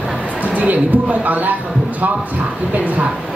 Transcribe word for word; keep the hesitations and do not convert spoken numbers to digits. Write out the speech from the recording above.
จริงๆ อย่างที่พูดไปตอนแรกครับผมชอบฉากที่เป็นฉาก